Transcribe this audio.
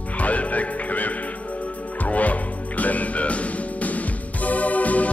Haltegriff, Rohrblende.